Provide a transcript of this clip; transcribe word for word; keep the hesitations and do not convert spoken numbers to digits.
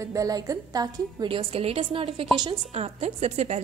Bell icon, ताकि videos के latest notifications आप तक सबसे पहले।